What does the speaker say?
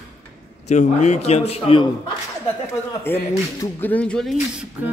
Tem uns 1.500 quilos. Dá até fazer uma É muito grande, olha isso, cara.